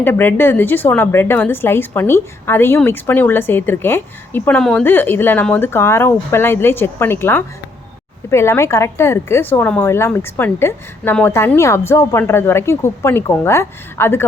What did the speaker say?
என்கிட்ட ப்ரெட்டு இருந்துச்சு. ஸோ நான் ப்ரெட்டை வந்து ஸ்லைஸ் பண்ணி அதையும் மிக்ஸ் பண்ணி உள்ளே சேர்த்துருக்கேன். இப்போ நம்ம வந்து இதில் நம்ம வந்து காரம் உப்பெல்லாம் இதிலே செக் பண்ணிக்கலாம். இப்போ எல்லாமே கரெக்டாக இருக்குது. ஸோ நம்ம எல்லாம் மிக்ஸ் பண்ணிட்டு நம்ம தண்ணி அப்சர்வ் பண்ணுறது வரைக்கும் குக் பண்ணிக்கோங்க. அதுக்கு.